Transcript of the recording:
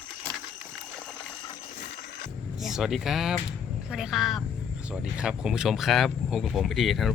สวัสดีครับ สวัสดีครับ สวัสดีครับคุณผู้ชมครับพบกับผมพิธีธน